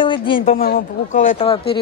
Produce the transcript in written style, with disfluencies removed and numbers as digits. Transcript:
Целый день, по-моему, около этого.